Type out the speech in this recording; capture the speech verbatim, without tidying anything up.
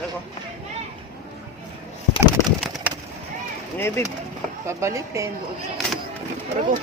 Ako. Ngayon, babe. Pabalikin doon sa... Aray ko.